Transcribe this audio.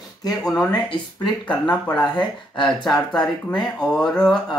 कि उन्होंने स्प्लिट करना पड़ा है 4 तारीख में और।